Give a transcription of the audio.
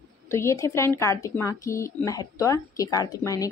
तो ये थे फ्रेंड कार्तिक माह की महत्व कि कार्तिक महीने।